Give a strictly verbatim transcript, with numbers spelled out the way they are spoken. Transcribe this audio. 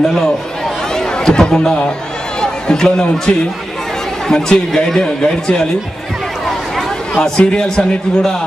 ఎండలో తిప్పకుండా ఇంట్లోనే ఉంచి మంచి గైడ్ గైడ్ చేయాలి. ఆ సీరియల్స్ అన్నిటి కూడా.